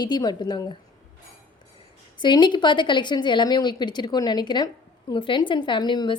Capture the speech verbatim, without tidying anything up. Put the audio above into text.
Eighty மட்டும்தாங்க. So இன்றைக்கி பார்த்த கலெக்ஷன்ஸ் எல்லாமே உங்களுக்கு பிடிச்சிருக்கும்னு நினைக்கிறேன். உங்கள் friends and family members.